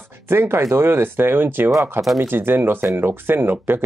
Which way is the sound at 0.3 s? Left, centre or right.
Right.